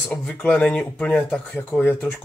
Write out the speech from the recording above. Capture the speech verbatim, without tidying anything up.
Obvykle není úplně tak, jako je trošku.